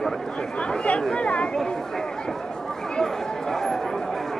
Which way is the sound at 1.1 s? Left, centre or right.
Left.